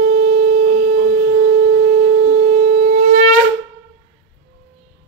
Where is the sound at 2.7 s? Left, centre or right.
Right.